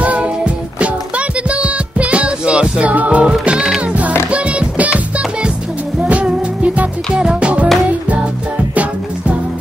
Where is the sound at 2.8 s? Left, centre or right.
Right.